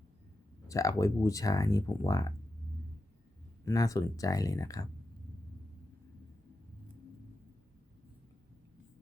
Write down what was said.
จะเอาไว้บูชานี่ผมว่า น่าสนใจเลยนะครับ